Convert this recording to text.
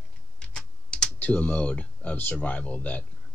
to a mode of survival that